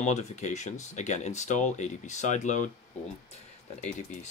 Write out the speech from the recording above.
Modifications, again, install ADB sideload, boom, then ADB